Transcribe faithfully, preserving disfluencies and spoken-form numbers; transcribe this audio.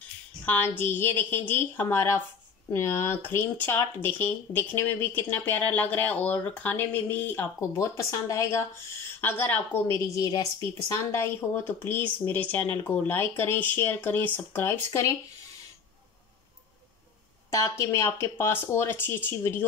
हाँ जी, ये देखें जी हमारा क्रीम चाट, देखें देखने में भी कितना प्यारा लग रहा है और खाने में भी आपको बहुत पसंद आएगा। अगर आपको मेरी ये रेसिपी पसंद आई हो तो प्लीज़ मेरे चैनल को लाइक करें, शेयर करें, सब्सक्राइब करें ताकि मैं आपके पास और अच्छी अच्छी वीडियो।